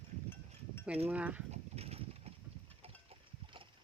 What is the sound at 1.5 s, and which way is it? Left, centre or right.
Clip-clop, right.